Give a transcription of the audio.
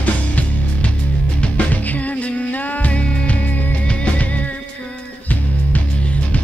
I can't deny.